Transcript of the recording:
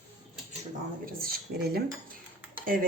Şuradan da biraz ışık verelim. Evet.